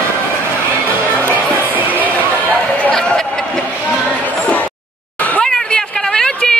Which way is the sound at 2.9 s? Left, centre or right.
Centre.